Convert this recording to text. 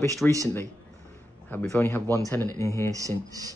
Recently, and we've only had one tenant in here since.